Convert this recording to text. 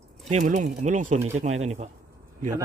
นี่มันลง เอามาลงส่วนนี้จักหน่อยตัวนี้พอ เหลือ